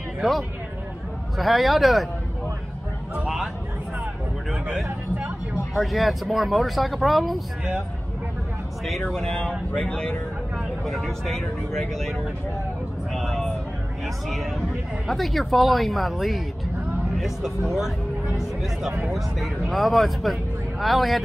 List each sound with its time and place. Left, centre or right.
0.2 s speech: centre
5.5 s speech: centre
9.1 s speech: centre
10.9 s speech: centre
13.1 s a sound: centre
14.0 s speech: centre